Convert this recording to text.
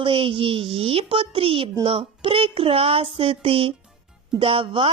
її потрібно прикрасити. Давай.